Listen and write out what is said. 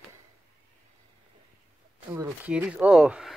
Little kitties. Oh,